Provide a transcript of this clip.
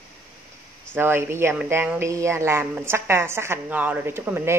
Rồi bây giờ mình đang đi làm, mình sắc hành ngò rồi để chút mình nêm.